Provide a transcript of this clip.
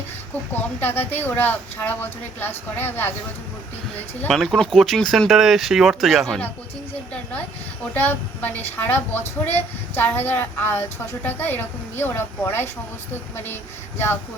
খুব কম টাকাতেই ওরা সারা বছরের ক্লাস করায়। আমি আগের বছর ভর্তি হয়েছিলাম। মানে কোনো কোচিং সেন্টারে সেই অর্থে যাওয়া হয়নি? না, কোচিং সেন্টার নয়, ওটা মানে সারা বছরে 4600 টাকা এরকম নিয়ে ওরা পড়ায় সমস্ত, মানে যা।